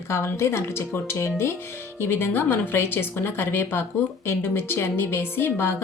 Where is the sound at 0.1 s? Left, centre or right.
Left.